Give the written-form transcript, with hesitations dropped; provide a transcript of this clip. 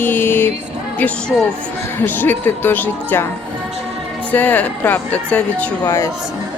І пішов жити то життя. Це правда, це відчувається.